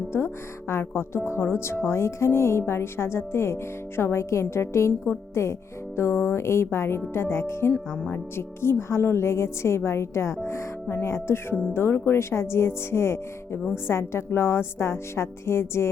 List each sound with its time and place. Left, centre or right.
0.7 s speech: left